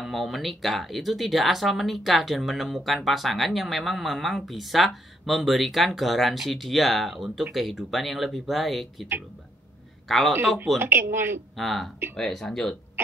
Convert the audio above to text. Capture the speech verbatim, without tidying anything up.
Mau menikah itu tidak asal menikah dan menemukan pasangan yang memang memang bisa memberikan garansi dia untuk kehidupan yang lebih baik gitu loh, Mbak. Kalau toh pun Oke, mohon. Nah, wes lanjut.